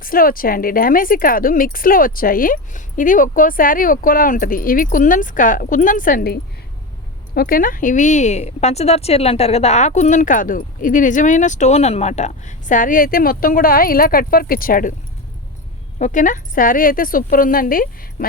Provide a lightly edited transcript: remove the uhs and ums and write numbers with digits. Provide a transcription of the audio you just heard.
మిక్స్లో వచ్చాయండి, డ్యామేజ్ కాదు, మిక్స్లో వచ్చాయి. ఇది ఒక్కో శారీ ఒక్కోలా ఉంటుంది. ఇవి కుందన్స్ అండి, ఓకేనా? ఇవి పంచదార చీరలు అంటారు కదా, ఆ కుందన్ కాదు, ఇది నిజమైన స్టోన్ అనమాట. శారీ అయితే మొత్తం కూడా ఇలా కట్ వర్క్ ఇచ్చాడు, ఓకేనా? శారీ అయితే సూపర్ ఉందండి.